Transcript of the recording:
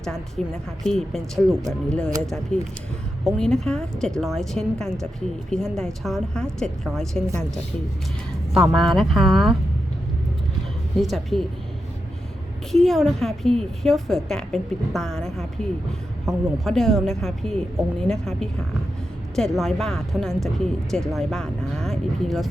จารย์ทิมนะคะ พี่เป็นฉลุแบบนี้เลยนะจ๊ะพี่ องค์นี้นะคะ 700 เช่นกันจ้ะพี่ พี่ท่านใดชอบนะคะ 700 เช่นกันจ้ะพี่ ต่อมานะคะ นี่จ้ะพี่ เขี้ยวนะคะ พี่เขี้ยวเสือแกะเป็นปิดตานะคะ พี่ของหลวงพ่อเดิมนะคะ พี่องค์นี้นะคะ พี่ขา700 บาทเท่านั้นจ้ะพี่700 บาทนะ EP ลด